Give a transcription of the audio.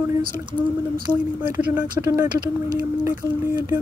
Arsenic, aluminum, selenium, hydrogen, oxygen, nitrogen, rhenium, nickel, neodymium.